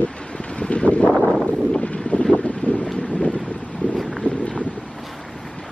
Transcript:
(no speech)